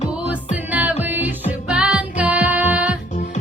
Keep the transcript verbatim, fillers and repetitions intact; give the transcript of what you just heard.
Бусина вишиванка.